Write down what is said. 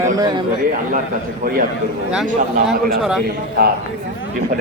করে আল্লাহর কাছে ফরিয়াদ করবো, ইনশাআল্লাহ আমাদের আজকের এই হাত বিফলে।